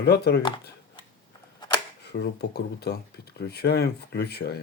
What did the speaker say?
Регулятор від шурупокрута. Підключаємо, включаємо.